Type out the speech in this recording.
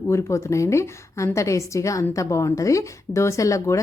ఊరిపోతున్నాయండి. అంత టేస్టీగా అంత బాగుంటుంది. దోశలకు కూడా.